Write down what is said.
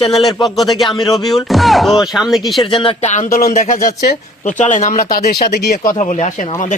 চ্যানেলের পক্ষ থেকে আমি রবিউল। তো সামনে কিসের জন্য একটা আন্দোলন দেখা যাচ্ছে, তো চলেন আমরা তাদের সাথে গিয়ে কথা বলি। আসেন আমাদের।